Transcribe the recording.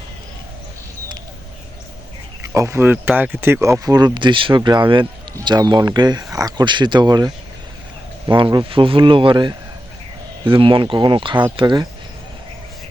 প্রাকৃতিক অপরূপ দৃশ্য গ্রামের, যা মনকে আকর্ষিত করে, মনকে প্রফুল্ল করে। যদি মন কখনো খারাপ থাকে।